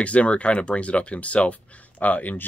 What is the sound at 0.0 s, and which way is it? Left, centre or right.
Speech, left.